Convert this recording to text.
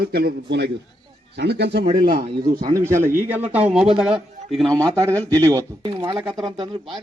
ಕೆಲವರು ಫೋನ್ ಆಗಿದ್ರು. ಸಣ್ಣ ಕೆಲಸ ಮಾಡಿಲ್ಲ, ಇದು ಸಣ್ಣ ವಿಷಯ ಅಲ್ಲ. ಈಗೆಲ್ಲ ತಾವು ಮೊಬೈಲ್ದಾಗ ಈಗ ನಾವು ಮಾತಾಡಿದಲ್ಲಿ ದಿಲ್ಲಿ ಹೋತು. ಹಿಂಗೆ ಮಾಡ್ಲಕತ್ತಾರ ಅಂತಂದ್ರೆ.